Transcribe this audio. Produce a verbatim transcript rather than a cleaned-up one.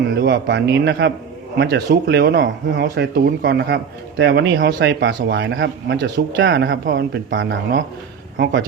หรือว่าปลานิ้นนะครับ มันจะสุกเร็วเนาะคือเขาใส่ตูนก่อนนะครับ แต่วันนี้เขาใส่ปลาสวายนะครับ มันจะสุกจ้านะครับ เพราะมันเป็นปลาหนังเนาะเขาก็จะ